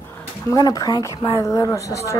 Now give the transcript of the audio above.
I'm gonna prank my little sister.